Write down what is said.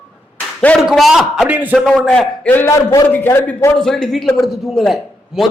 போருக்கு வா அப்படின்னு சொன்ன உடனே எல்லாரும் போருக்கு கிளம்பி போன்னு சொல்லிட்டு வீட்டுல படுத்து தூங்கல.